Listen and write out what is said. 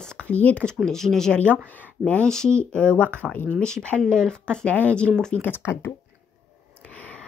في اليد، كتكون العجينة جارية ماشي واقفة، يعني ماشي بحال الفقاس العادي اللي مولفين كتقادو.